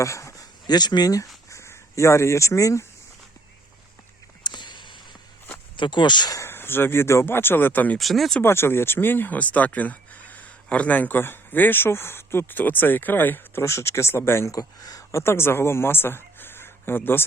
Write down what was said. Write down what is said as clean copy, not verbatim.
Ячмінь, ярий ячмінь. Також вже відео бачили, там і пшеницю бачили, ячмінь. Ось так він гарненько вийшов. Тут оцей край трошечки слабенько. А так загалом маса досить.